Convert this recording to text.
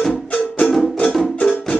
(no speech)